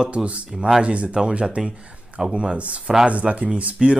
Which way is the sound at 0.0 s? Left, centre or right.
Right.